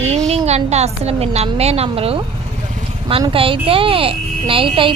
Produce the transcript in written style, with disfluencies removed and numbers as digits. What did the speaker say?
Evening అంటే అసలు మీరు నమ్మే నమ్మరు. మనకైతే నైట్.